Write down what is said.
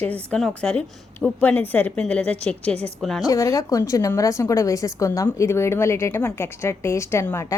చేసేసుకొని ఒకసారి ఉప్పు అనేది సరిపోయింది లేదా చెక్ చేసేసుకున్నాను. చివరిగా కొంచెం నిమ్మరసం కూడా వేసేసుకుందాం. ఇది వేయడం వల్ల ఏంటంటే మనకి ఎక్స్ట్రా టేస్ట్ అనమాట.